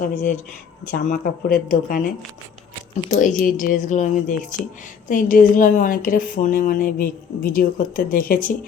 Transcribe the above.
যে জামা কাপড়ের দোকানে। তো এই যে ড্রেসগুলো আমি দেখছি, তো এই ড্রেসগুলো আমি অনেকের ফোনে মানে ভিডিও করতে দেখেছি।